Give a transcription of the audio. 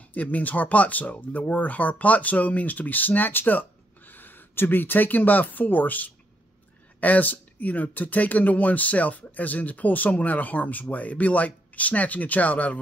It means harpazo. The word harpazo means to be snatched up, to be taken by force, as, you know, to take unto oneself, as in to pull someone out of harm's way. It'd be like snatching a child out of